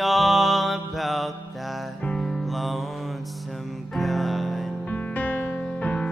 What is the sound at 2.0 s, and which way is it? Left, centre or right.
Music, centre.